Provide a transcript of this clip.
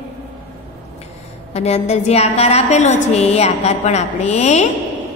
અને અંદર જે આકાર આપેલો છે એ આકાર પણ આપણે.